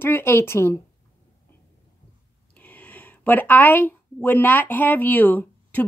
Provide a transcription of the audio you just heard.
through 18. But I would not have you to